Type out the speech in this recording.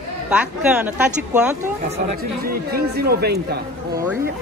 Bacana. Tá de quanto? Essa daqui de 15,90. Olha.